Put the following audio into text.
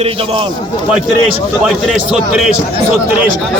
Double 35 35 36 36।